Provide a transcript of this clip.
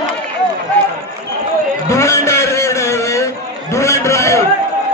Do and raid है ये, do and ride.